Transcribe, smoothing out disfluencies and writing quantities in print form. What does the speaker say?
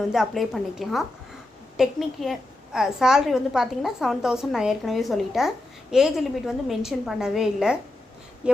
வந்து அப்ளை பண்ணிக்கலாம். Technique salary வந்து பார்த்தீங்கன்னா 7000 நான் ஏற்கனவே சொல்லிட்டேன். ஏஜ் லிமிட் வந்து மென்ஷன் பண்ணவே இல்லை.